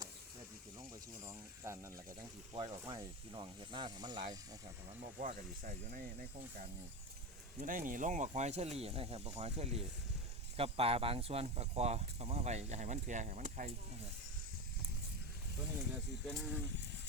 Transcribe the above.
เพื่อที่จะลงไปสู่หนองด้านนั้นแล้วก็จังสิปล่อยออกมาให้พี่น้องเฮ็ดนาถ้ามันหลายนะครับถ้ามันบ่พอก็สิใส่อยู่ในโครงการนี้ อยู่ในนี่ลงบักหอยเชอรี่นะครับบักหอยเชอรี่ กับปลาบางส่วนปลาคอเอามาไว้อย่าให้มันแพร่ให้มันไข่นะครับ ตัวนี้ก็สิเป็น